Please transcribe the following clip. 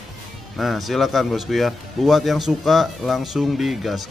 Nah, silakan bosku ya. Buat yang suka langsung digas.